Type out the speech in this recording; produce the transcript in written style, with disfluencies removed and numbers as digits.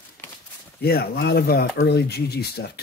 Yeah, a lot of early Gigi stuff.